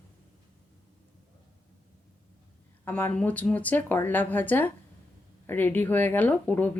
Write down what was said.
আমার মুচমুচে করলা ভাজা রেডি হয়ে গেল। পুরো।